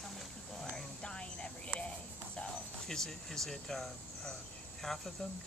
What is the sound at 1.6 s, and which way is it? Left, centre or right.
Cricket, left.